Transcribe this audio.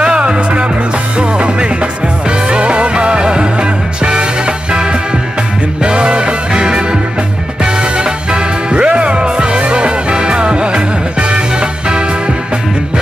Love has got me so amazed, and I'm so much in love with you. Girl, I'm so much in